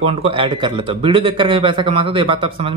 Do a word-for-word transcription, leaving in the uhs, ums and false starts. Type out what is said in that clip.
Account को add कर लेते हो। वीडियो देख करके पैसा कमा सकते हो, ये बात आप समझ।